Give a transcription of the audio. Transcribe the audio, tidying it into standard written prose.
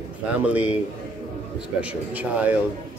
Family, special child.